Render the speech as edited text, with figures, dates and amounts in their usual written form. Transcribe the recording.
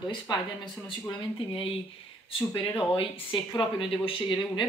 E Spider-Man sono sicuramente i miei supereroi, se proprio ne devo scegliere uno e